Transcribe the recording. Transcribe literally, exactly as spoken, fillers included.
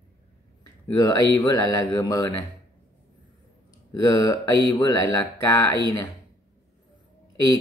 giê i với lại là giê em nè, giê i với lại là ca i nè, I.